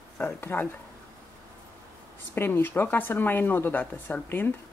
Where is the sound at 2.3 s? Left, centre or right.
Left.